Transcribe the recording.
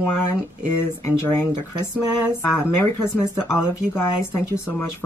Everyone is enjoying the Christmas. Merry Christmas to all of you guys. Thank you so much for